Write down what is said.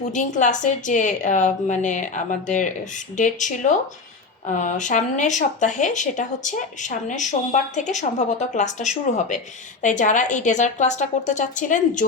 Pudding ক্লাসের যে মানে আমাদের ডেট ছিল সামনের সপ্তাহে, সেটা হচ্ছে সামনের সোমবার থেকে সম্ভবত ক্লাসটা শুরু হবে। তাই যারা এই ডেজার্ট ক্লাসটা করতে চাচ্ছিলেন,